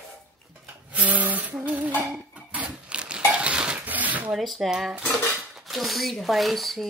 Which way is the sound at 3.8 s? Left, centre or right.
Right.